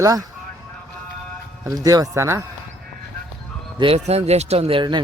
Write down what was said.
ಅಲ್ಲ, ಅದು ದೇವಸ್ಥಾನ. ದೇವಸ್ಥಾನ ಜಸ್ಟ್ ಒಂದು 2 ನಿಮಿಷ.